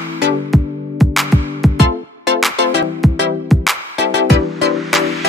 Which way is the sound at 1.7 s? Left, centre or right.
Right.